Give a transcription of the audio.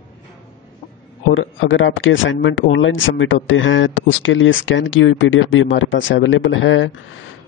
और अगर आपके assignment online submit होते हैं तो उसके लिए स्कैन की हुई PDF भी हमारे पास अवेलेबल है।